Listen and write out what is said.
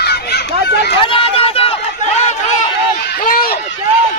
चल।